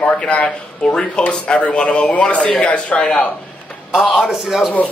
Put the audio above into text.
Mark and I will repost every one of them. We want to see you guys try it out. Honestly, that was the most